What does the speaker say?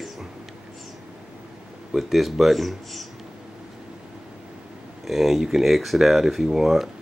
With this button, and you can exit out if you want.